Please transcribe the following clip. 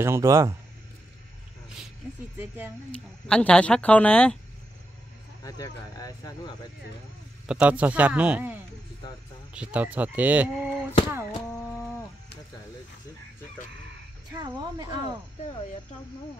Trong đó anh chạy sát khâu nè. Bắt tao cho sát nu. Chỉ tao cho thế. Chàoไม่เอา.